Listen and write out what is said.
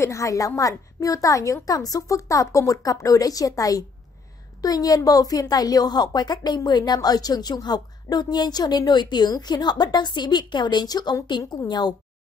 Chuyện hài lãng mạn, miêu tả những cảm xúc phức tạp của một cặp đôi đã chia tay. Tuy nhiên, bộ phim tài liệu họ quay cách đây 10 năm ở trường trung học đột nhiên trở nên nổi tiếng khiến họ bất đắc dĩ bị kéo đến trước ống kính cùng nhau.